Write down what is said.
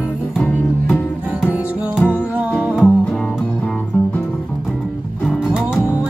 The days grow long. Oh.